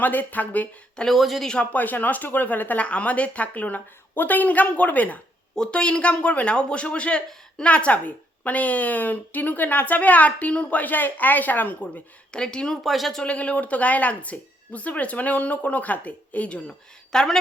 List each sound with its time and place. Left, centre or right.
0.0 s speech: left
1.0 s speech: centre
1.7 s speech: left
5.5 s speech: left
12.3 s speech: centre
12.8 s speech: centre
13.2 s speech: left
16.6 s speech: centre